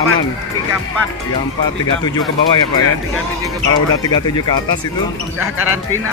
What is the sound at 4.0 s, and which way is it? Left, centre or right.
Speech, centre.